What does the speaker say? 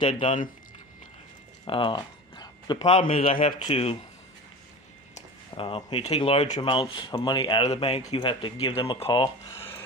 That done. The problem is I have to, when you take large amounts of money out of the bank, you have to give them a call.